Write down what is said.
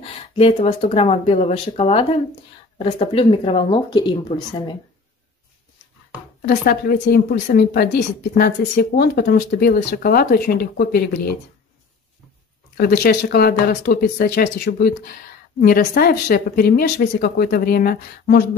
Для этого 100 граммов белого шоколада растоплю в микроволновке импульсами. Растапливайте импульсами по 10-15 секунд, потому что белый шоколад очень легко перегреть. Когда часть шоколада растопится, часть еще будет не растаявшая, поперемешивайте какое-то время. Может быть,